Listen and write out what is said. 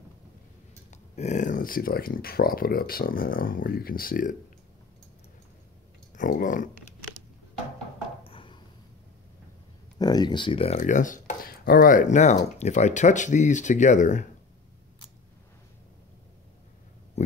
And let's see if I can prop it up somehow where you can see it. Hold on. Now you can see that, I guess. All right, now if I touch these together, we